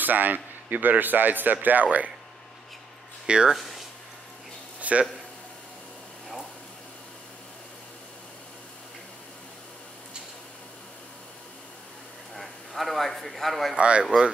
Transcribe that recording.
Sign, you better sidestep that way. Here. Sit. No. How do I figure? How do I? All right. Well,